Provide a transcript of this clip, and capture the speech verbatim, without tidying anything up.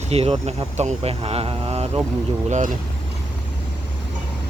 ขี่รถนะครับต้องไปหาร่มอยู่แล้วเนี่ย